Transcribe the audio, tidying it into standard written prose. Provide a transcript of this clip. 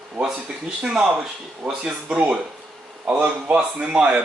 У вас є технічні навички, у вас є зброя, але у вас немає.